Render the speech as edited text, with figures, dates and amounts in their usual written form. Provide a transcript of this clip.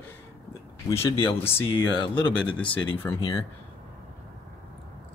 We should be able to see a little bit of the city from here.